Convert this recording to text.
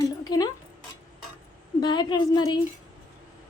ఓకేనా? Bye friends మరి.